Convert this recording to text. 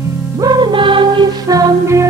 Menangis sambil.